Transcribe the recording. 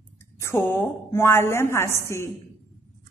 تو معلم هستی.